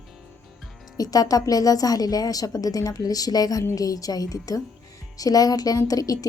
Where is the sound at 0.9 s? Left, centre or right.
Left.